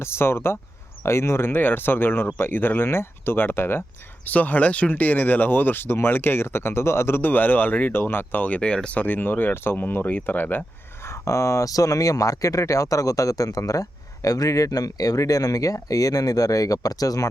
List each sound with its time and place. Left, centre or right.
0.0 s speech: left
4.3 s speech: left
9.0 s speech: left
11.0 s speech: left